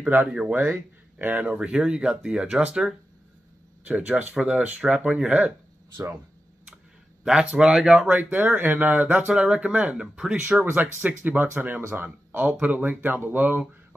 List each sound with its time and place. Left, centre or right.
0.3 s speech: centre
1.2 s speech: right
7.5 s speech: centre
8.1 s speech: right
9.3 s speech: centre
10.6 s speech: right
13.0 s speech: right